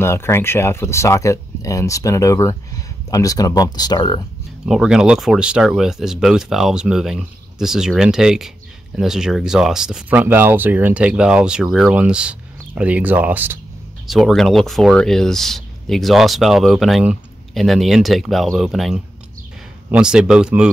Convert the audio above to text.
The crankshaft with a socket and spin it over. I'm just going to bump the starter. What we're going to look for to start with is both valves moving. This is your intake and this is your exhaust. The front valves are your intake valves, your rear ones are the exhaust. So what we're going to look for is the exhaust valve opening and then the intake valve opening. Once they both move,